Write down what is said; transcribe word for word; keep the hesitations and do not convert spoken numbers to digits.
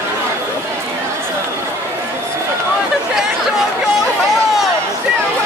Monsanto, go home!